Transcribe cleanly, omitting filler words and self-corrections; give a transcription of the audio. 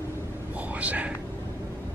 What was that?